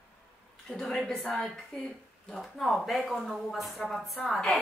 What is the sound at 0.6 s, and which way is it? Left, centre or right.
A woman's voice, centre.